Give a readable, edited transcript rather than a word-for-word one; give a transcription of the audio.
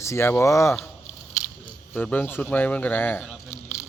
เสียบ่ เปิดเบิ่งชุดใหม่เบิ่งกันนะ